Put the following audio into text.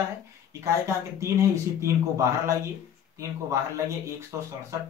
है, इकाई का अंक 3 है, इसी 3 को बाहर लाइए, 3 को बाहर लाइए, 167।